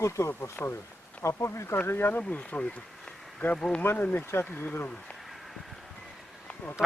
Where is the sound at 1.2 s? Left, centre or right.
Left.